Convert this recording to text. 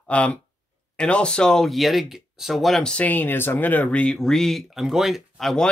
And also, yet again, so what I'm saying is I'm going to I want